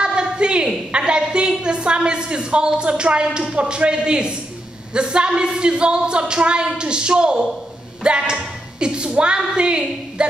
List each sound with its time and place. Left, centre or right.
0.0 s a woman's voice: right
8.0 s a sound: right
9.6 s a woman's voice: right